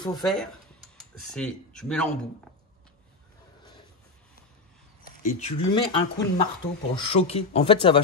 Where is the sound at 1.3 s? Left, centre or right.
Centre.